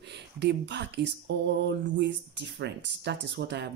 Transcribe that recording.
The back is always different. That is what I have.